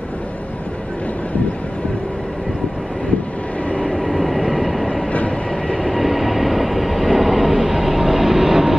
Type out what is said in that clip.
(no speech)